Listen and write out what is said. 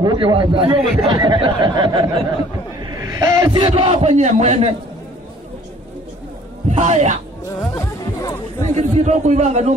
Ũkĩ wa zani. Syĩtwa yakwa nyie mwene. Haya. Ningĩ syĩtwa kũivanga no.